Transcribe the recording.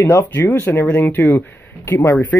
Enough juice and everything to keep my refrigerator.